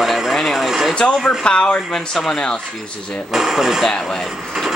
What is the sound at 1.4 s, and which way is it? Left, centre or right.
Speech, centre.